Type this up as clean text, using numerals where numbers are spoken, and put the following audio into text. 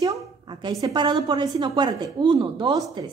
Acá hay separado por el signo, acuérdate, 1, 2, 3.